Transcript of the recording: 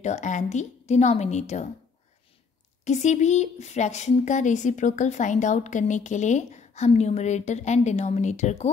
And the denominator. किसी भी fraction का reciprocal find out करने के लिए हम numerator and denominator को।